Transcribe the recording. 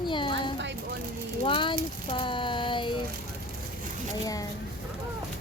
Niya. 1.5 only. 1.5. Ayan.